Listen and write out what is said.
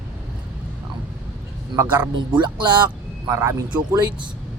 Magarbong bulaklak, maraming chocolates.